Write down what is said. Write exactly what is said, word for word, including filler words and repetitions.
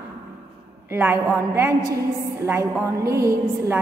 Live on branches, live on leaves.